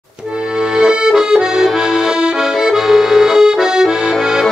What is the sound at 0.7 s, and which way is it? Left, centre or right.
Accordion, centre.